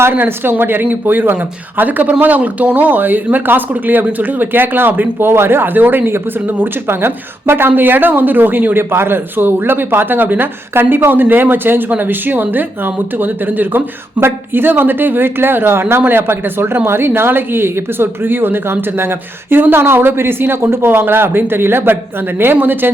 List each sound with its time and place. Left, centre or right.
0.0 s a woman's voice: right